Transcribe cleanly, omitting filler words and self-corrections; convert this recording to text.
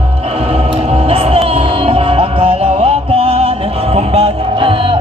Basta ang kalawakan kung bakit.